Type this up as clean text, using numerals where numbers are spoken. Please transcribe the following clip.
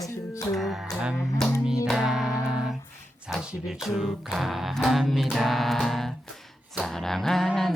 축하합니다. 40일 축하합니다. 사랑하는.